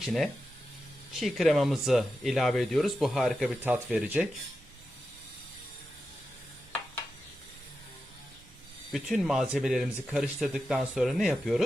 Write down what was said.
İçine çiğ kremamızı ilave ediyoruz. Bu harika bir tat verecek. Bütün malzemelerimizi karıştırdıktan sonra ne yapıyoruz?